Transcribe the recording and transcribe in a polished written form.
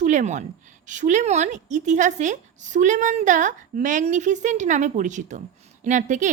সুলেমন। সুলেমন ইতিহাসে Suleman the magnificent নামে পরিচিত। এনার থেকে।